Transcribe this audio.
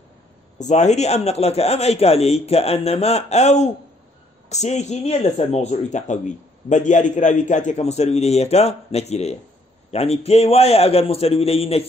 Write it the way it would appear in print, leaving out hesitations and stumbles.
ظاهری ئەم نەقلەکە ئەم ئەیکالەی كأنما ئەو قسەیەکی نییە لەسەر مەوزوعی تەقەوی بە دیاریکراوی کاتێکە مسند إليه نەکیرەیە. يعني پێی وایە ئەگەر مسند إليه.